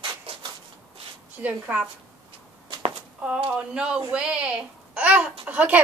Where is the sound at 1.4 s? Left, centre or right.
Centre.